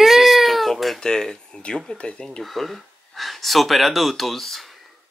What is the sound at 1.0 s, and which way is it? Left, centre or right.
Speech, centre.